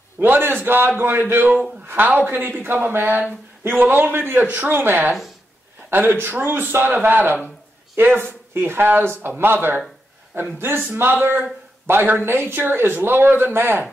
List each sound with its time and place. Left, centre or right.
0.2 s speech: right
8.5 s speech: right